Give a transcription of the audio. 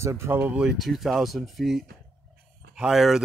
And probably 2,000 feet higher.